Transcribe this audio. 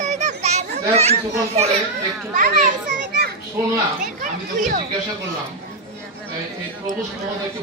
যাই হোক, কিছুক্ষণ পরে একটু পরে শুনলাম, আমি তখন জিজ্ঞাসা করলাম এই প্রভোস্ট মহোদয়কে।